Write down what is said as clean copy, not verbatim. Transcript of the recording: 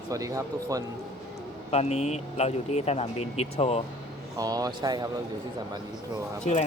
สวัสดีครับทุกคน ตอนนี้เราอยู่ที่สนามบินฮิตโธร อ๋อ ใช่ครับ เราอยู่ที่สนามบินฮีทโธรครับ ชื่ออะไร